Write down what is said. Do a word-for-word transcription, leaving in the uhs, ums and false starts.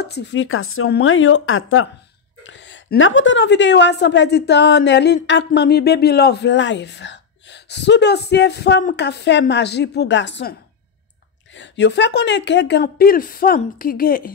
Notifikasyon mwen yo atan. N ap antre nan videyo a san pèdi tan, Nerline ak Mami Baby Love Live. Sou dosye fanm ka fè maji pou gason. Yo fè konnen ke gen pil fanm ki gen.